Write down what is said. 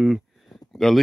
At least.